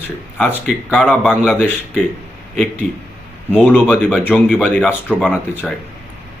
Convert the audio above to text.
আজকে কারা বাংলাদেশকে একটি মৌলবাদী বা জঙ্গিবাদী রাষ্ট্র বানাতে চায়?